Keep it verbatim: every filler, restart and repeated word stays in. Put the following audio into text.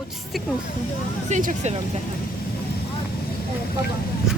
Otistik misin? Seni çok seviyorum Zehra. Evet baba.